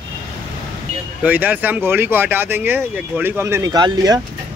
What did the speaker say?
तो इधर से हम घोड़ी को हटा देंगे। ये घोड़ी को हमने निकाल लिया।